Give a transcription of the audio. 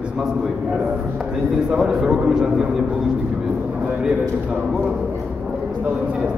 Из Москвы. Заинтересовались уроками жонглирования булыжниками. Приехали к нам в город, стало интересно.